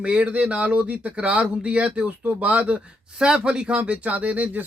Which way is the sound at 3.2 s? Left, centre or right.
Right.